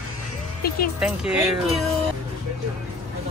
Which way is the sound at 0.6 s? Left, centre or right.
Left.